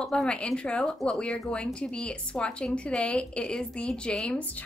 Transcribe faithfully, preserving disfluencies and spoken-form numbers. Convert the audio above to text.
By my intro, what we are going to be swatching today, it is the James